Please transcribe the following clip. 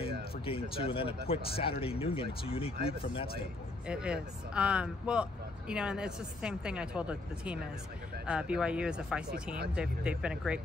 For game two, and then a quick Saturday noon game. It's a unique week from that standpoint. It is. Well, you know, and it's just the same thing I told the team is BYU is a feisty team. They've been a great